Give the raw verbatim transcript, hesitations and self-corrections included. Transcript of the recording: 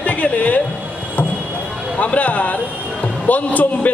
গেলে আমরা পঞ্চম।